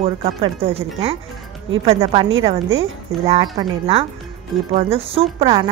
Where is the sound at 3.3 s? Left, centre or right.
Right.